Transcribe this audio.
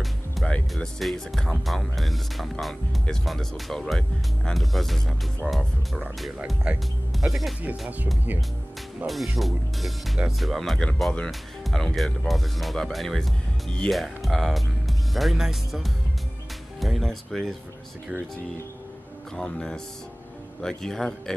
Right? Let's say it's a compound, and in this compound is found this hotel, right? And the president's not too far off around here. Like I think I see his house from here. I'm not really sure if that's it. I'm not gonna bother. I don't get into politics and all that. But anyways, yeah, very nice stuff. Very nice place, security, calmness. Like you have.